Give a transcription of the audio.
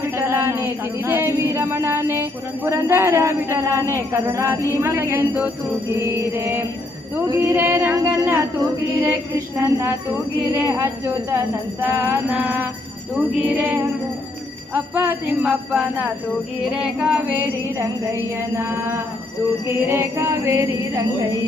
ವಿಠಲನೆ, ಸಿರಿದೇವಿ ರಮಣನೆ, ಪುರಂದರ ವಿಠಲನೆ, ಕರುಣಾದಿ ಮಲಗೆಂದು ತೂಗೀರೆ. ತೂಗೀರೆ ರಂಗನ್ನ, ತೂಗೀರೆ ಕೃಷ್ಣನ್ನ, ತೂಗೀರೆ ಅಚ್ಯುತನಂತಾನ, ತೂಗೀರೆ ಅಪ್ಪ ತಿಮ್ಮಪ್ಪನ, ತೂಗೀರೆ ಕಾವೇರಿ ರಂಗಯ್ಯನ, ತೂಗೀರೆ ಕಾವೇರಿ ರಂಗಯ್ಯ.